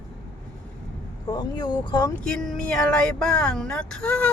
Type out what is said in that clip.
ของอยู่ของกินมีอะไรบ้างนะคะ